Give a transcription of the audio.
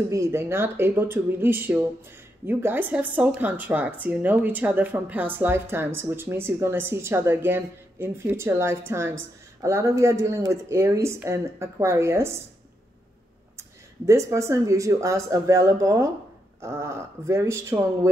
Be. They're not able to release you. You guys have soul contracts. You know each other from past lifetimes, which means you're going to see each other again in future lifetimes. A lot of you are dealing with Aries and Aquarius. This person views you as available, very strong.